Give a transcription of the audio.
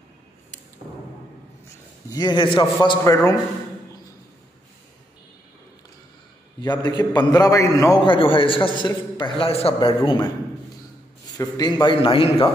ये है इसका फर्स्ट बेडरूम। ये आप देखिए 15 बाई 9 का जो है इसका सिर्फ पहला इसका बेडरूम है, 15 बाई 9 का।